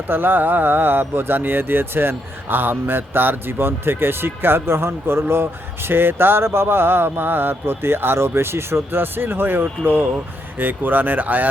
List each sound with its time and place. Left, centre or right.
0.1 s speech: right